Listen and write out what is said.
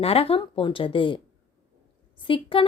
நரகம் போன்றது. சிக்கன.